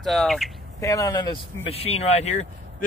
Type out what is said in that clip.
Pan on this machine right here.